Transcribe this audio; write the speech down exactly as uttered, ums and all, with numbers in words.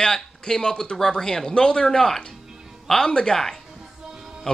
That came up with the rubber handle. No, they're not. I'm the guy.